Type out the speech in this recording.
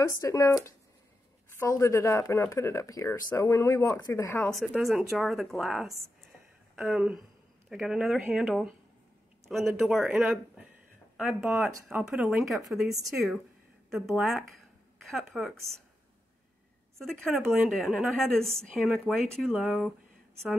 Post-it note, folded it up, and I put it up here. So when we walk through the house, it doesn't jar the glass. I got another handle on the door, and I bought, I'll put a link up for these too, the black cup hooks. So they kind of blend in, and I had his hammock way too low, so I